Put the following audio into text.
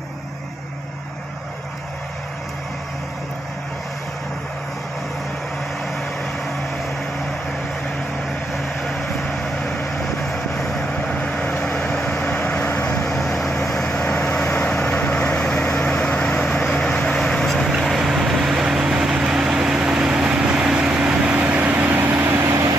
(no speech)